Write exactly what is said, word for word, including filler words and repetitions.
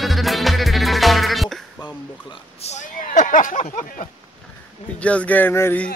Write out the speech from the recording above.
Bumboclaat. We just getting ready.